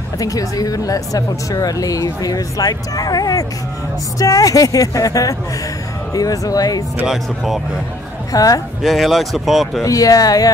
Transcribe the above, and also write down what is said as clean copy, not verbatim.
I think he wouldn't let Sepultura leave. He was like, "Derek, stay." He was wasted. He likes to party. Huh? Yeah, he likes to party. Yeah.